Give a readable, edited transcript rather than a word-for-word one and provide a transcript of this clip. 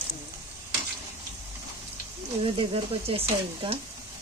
ఇవి దగ్గరకు వచ్చేసాయి ఇంకా.